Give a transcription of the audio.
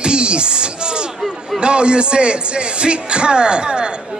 Peace. No, you say Ficker.